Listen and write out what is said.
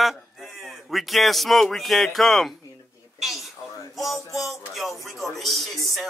We can't smoke, we can't come. Whoa, whoa, yo, Rico, this shit sound.